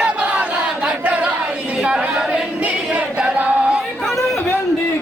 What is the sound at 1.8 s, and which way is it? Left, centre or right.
A capella, centre.